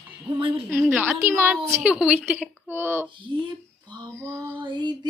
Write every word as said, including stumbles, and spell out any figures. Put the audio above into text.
লাথি মারছে, ওই দেখো। বাবা, এই।